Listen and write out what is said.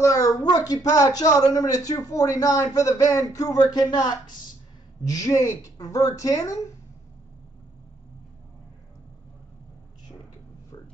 Rookie patch auto number to 249 for the Vancouver Canucks, Jake Virtanen. Jake.